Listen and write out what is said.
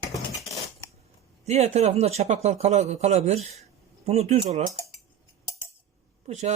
Diğer tarafında çapaklar kalabilir. Bunu düz olarak bıçağı.